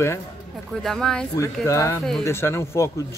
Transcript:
É cuidar mais, porque tá feio. Não deixar nenhum foco.